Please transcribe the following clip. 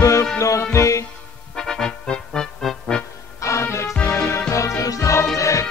Nog niet. Aan het vergrote strand.